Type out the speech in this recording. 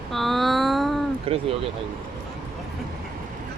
아. 그래서 여기에 다 있는 거야.